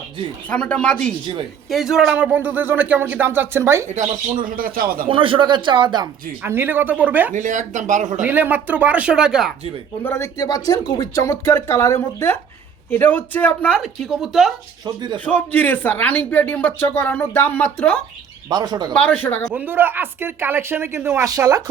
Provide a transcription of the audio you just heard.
জি। সামনেটা মাদি। জি ভাই। এই জোড়াটা আমার বন্ধুদের জন্য কেমন কি দাম চাচ্ছেন ভাই? এটা আমার 1500 টাকা চাওয়া দাম। 1500 টাকা চাওয়া দাম। জি। আর নিলে কত পড়বে? নিলে একদম 1200 টাকা। নিলে মাত্র 1200 টাকা। জি ভাই। বন্ধুরা দেখতে পাচ্ছেন খুবই চমৎকার কালারের মধ্যে। এটা হচ্ছে আপনার কি কবুতর? সবজি রেসা। সবজি racer, running pair, ডিম বাচ্চা করানো, দাম মাত্র 1200 টাকা। 1200 টাকা। বন্ধুরা, আজকের কালেকশনে কিন্তু মাশাআল্লাহ।